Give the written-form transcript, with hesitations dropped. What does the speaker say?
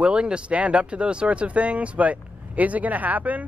Willing to stand up to those sorts of things, but is it going to happen?